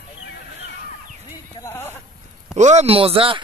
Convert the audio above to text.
O, moja.